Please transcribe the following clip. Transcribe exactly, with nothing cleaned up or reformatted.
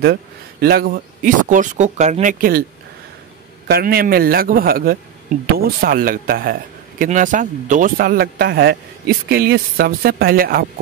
लगभग इस कोर्स को करने के करने में लगभग दो साल लगता है। कितना साल? दो साल लगता है। इसके लिए सबसे पहले आपको।